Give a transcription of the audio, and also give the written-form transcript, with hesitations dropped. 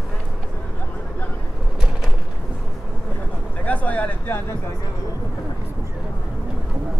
Les gars sont les pieds en.